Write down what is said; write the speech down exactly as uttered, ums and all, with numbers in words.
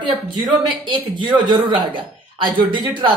Zero में एक zero जरूर रहेगा और जो डिजिट रहता।